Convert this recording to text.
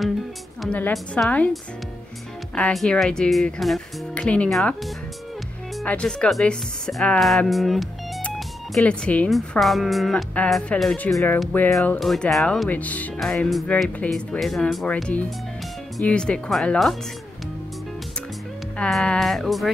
On the left side, here I do kind of cleaning up. I just got this guillotine from fellow jeweler Will Odell, which I'm very pleased with, and I've already used it quite a lot. Over